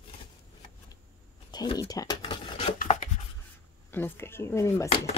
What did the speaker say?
Tiny time. Unas cajitas vienen vacías.